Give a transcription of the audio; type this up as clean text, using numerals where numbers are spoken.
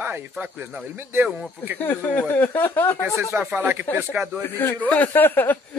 E falar com eles, não, ele me deu uma, por que que me usou outra? Porque vocês vão falar que pescador é mentiroso.